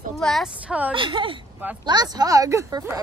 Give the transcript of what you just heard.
Last hug. Last hug. For forever.